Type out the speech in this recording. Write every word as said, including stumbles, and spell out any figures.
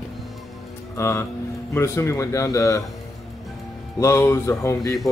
Uh, I'm gonna assume you went down to Lowe's or Home Depot.